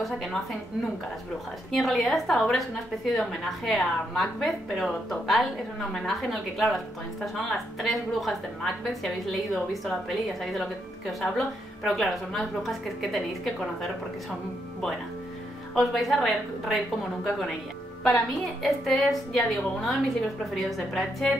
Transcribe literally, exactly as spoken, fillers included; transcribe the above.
Cosa que no hacen nunca las brujas. Y en realidad esta obra es una especie de homenaje a Macbeth, pero total, es un homenaje en el que, claro, las protagonistas son las tres brujas de Macbeth. Si habéis leído o visto la peli ya sabéis de lo que, que os hablo, pero claro, son unas brujas que es que tenéis que conocer porque son buenas. Os vais a reír, reír como nunca con ellas. Para mí este es, ya digo, uno de mis libros preferidos de Pratchett.